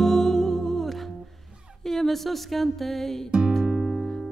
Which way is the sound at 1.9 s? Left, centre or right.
Centre.